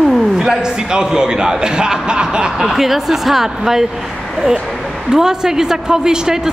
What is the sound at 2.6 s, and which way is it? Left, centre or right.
A man's voice, centre.